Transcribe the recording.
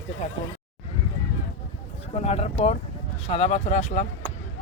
থাকুন। কিছুক্ষণ হাঁটার পর সাদা পাথর আসলাম।